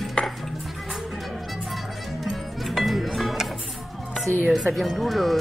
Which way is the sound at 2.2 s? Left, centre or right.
Centre.